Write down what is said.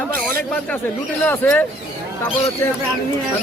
অনেক বাচ্চা আছে, লুটিনো আছে, তারপর হচ্ছে।